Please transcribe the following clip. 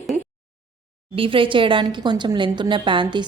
Deep fry చేయడానికి కొంచెం length ఉన్న ప్యాన్.